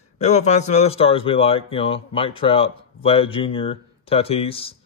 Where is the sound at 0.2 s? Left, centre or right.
Centre.